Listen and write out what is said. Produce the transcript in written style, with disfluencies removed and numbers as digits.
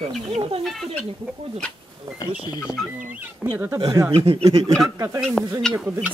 И вот они в курятник уходят. Выше везде. Нет, это брак. Брак, который уже некуда.